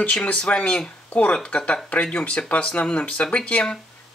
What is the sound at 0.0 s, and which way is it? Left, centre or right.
Speech, left.